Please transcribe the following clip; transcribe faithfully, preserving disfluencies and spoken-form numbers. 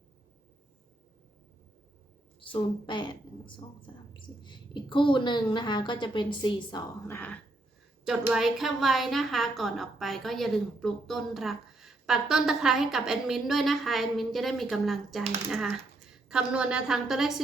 ศูนย์ แปด หนึ่ง สอง สาม สี่ อีกคู่หนึ่งนะคะก็จะเป็น สี่ สอง นะคะ จดไว้แคปไว้นะคะ ก่อนออกไปก็อย่าลืมปลูกต้นรัก ปักต้นตะไคร้ให้กับแอดมินด้วยนะคะแอดมินจะได้มีกำลังใจนะคะ คำนวณแนวทางตัวเลข